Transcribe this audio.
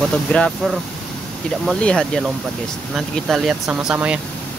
Fotografer tidak melihat dia lompat guys. Nanti kita lihat sama-sama ya.